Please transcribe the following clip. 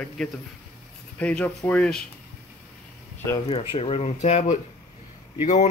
I can get the page up for you. So here, I'll show you right on the tablet. You go on.